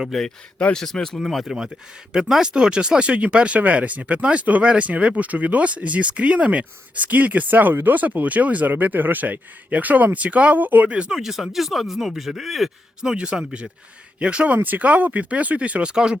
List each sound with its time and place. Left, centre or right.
0.1 s speech: centre
0.6 s speech: left
1.1 s speech: centre
1.5 s speech: centre; by 10.8 s right
10.8 s speech: right
11.1 s speech: centre
13.1 s speech: right
15.9 s speech: centre